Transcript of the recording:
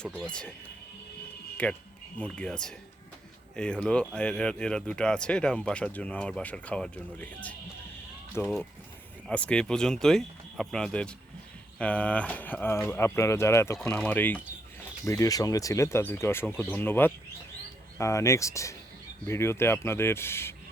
ছোটো আছে, ক্যাট মুরগি আছে। এই হলো এরা দুটো আছে, এটা আমার বাসার জন্য, আমার বাসার খাওয়ার জন্য রেখেছি। তো আজকে এই পর্যন্তই। আপনারা যারা এতক্ষণ আমার এই ভিডিওর সঙ্গে ছিলেন তাদেরকে অসংখ্য ধন্যবাদ। নেক্সট ভিডিওতে আপনাদের।